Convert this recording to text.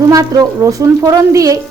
শুধুমাত্র রসুন ফোড়ন দিয়ে।